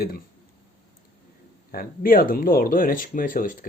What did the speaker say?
Dedim. Yani bir adım da orada öne çıkmaya çalıştık.